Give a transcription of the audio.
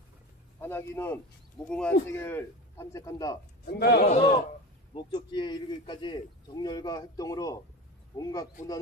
산악인은 무궁한 세계를 탐색한다. 목적지에 이르기까지 정열과 협동으로 온갖 고난.